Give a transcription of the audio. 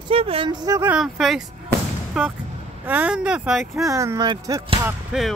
YouTube, Instagram, Facebook, and if I can, my TikTok too.